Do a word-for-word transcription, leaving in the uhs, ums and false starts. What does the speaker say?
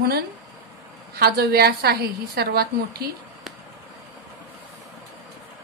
म्हणून हा जो व्यास आहे ही सर्वात मोठी.